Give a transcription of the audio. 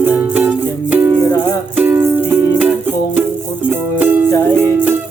ถ้าอยากจะมีรักที่มั่นคงคุณเปิดใจทุก